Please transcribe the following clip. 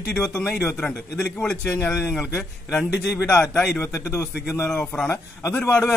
21 22 ഇതിലേക്ക് വിളിച്ചു കഴിഞ്ഞാൽ നിങ്ങൾക്ക് 2 GB data 28 ദിവസത്തേക്ക് എന്ന ഓഫറാണ്. അത് ഒരുപാട്.